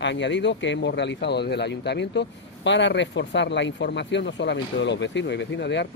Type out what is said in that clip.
Añadido que hemos realizado desde el Ayuntamiento para reforzar la información no solamente de los vecinos y vecinas de Arco.